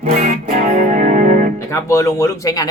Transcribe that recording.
นะครับ volume ใช้งาน